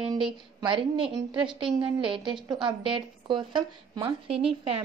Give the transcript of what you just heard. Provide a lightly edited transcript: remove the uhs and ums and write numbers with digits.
మరిన్ని interesting and latest updates కోసం మా సినీ ఫ్యామిలీ.